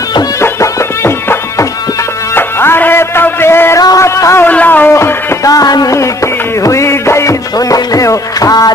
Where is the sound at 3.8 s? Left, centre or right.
Left.